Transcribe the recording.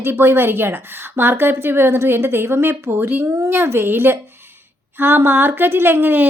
പോയി വരികയാണ്. മാർക്കറ്റിൽ പോയി വന്നിട്ട് എന്റെ ദൈവമേ, പൊരിഞ്ഞ വെയിൽ. ആ മാർക്കറ്റിൽ എങ്ങനെ?